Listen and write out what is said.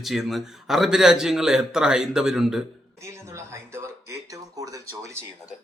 ചെയ്യുന്നത്? അറബ് രാജ്യങ്ങളിൽ എത്ര ഹൈന്ദവരുണ്ട്? ഇന്ത്യയിൽ നിന്നുള്ള ഹൈന്ദവർ ഏറ്റവും കൂടുതൽ ജോലി ചെയ്യുന്നത്.